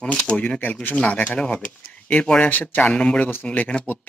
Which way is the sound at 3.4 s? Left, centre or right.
Left.